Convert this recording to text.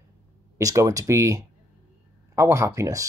is going to be our happiness.